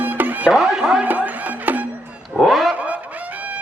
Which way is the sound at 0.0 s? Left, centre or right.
Right.